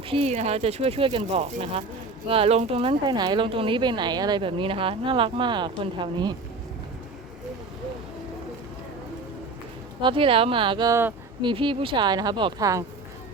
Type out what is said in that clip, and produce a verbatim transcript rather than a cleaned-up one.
พี่นะคะจะช่วยช่วยกันบอกนะคะ ว่าลงตรงนั้นไปไหนลงตรงนี้ไปไหนอะไรแบบนี้นะคะ น่ารักมากคนแถวนี้ รอบที่แล้วมาก็มีพี่ผู้ชายนะคะ บอกทาง